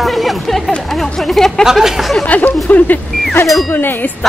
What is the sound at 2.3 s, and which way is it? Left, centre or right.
Speech, left.